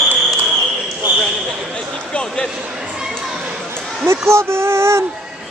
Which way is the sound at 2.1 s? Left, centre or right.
Centre.